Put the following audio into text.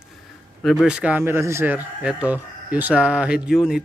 Reverse camera si sir. Ito, yung sa head unit.